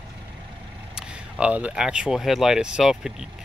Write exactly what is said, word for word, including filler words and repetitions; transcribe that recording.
Uh, the actual headlight itself could